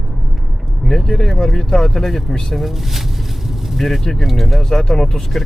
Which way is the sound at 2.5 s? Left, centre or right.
Centre.